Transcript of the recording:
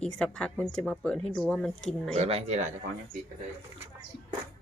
อีกสักพักมันจะมาเปิดให้ดูว่ามันกินไหม เปิดไว้ที่ละเจ้าของยังปิดก็ได้